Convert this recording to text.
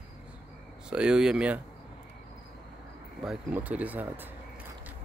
Só eu e a minha bike motorizada.